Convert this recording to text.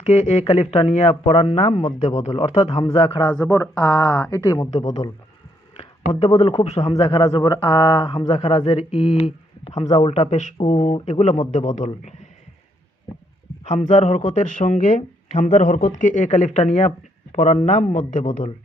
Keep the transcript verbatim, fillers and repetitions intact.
কে এক আলিফ টানিয়া পড়ার নাম মধ্যে বদল, অর্থাৎ হামজা খাড়া জবর আ, এটাই মধ্যে বদল। মধ্যে বদল খুব হামজা খাড়া জবর আ, হামজা খারাজের ই, হামজা উল্টা পেশ উ, এগুলো মধ্যে বদল। হামজার হরকতের সঙ্গে হামজার হরকতকে এক আলিফ টানিয়া পড়ার নাম মধ্যে বদল।